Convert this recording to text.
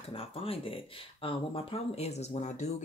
Could not find it. What my problem is, is when I do